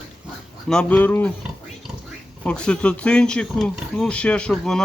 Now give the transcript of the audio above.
Наберу окситоцинчику, ну ще щоб вона.